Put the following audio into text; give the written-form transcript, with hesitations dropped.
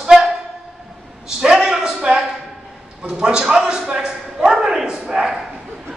Speck, standing on the speck with a bunch of other specks orbiting the speck.